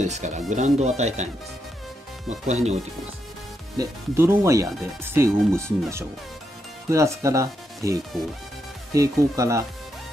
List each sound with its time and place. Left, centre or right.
0.0 s speech: right
3.7 s speech: centre